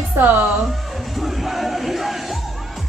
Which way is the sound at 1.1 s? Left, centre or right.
Centre.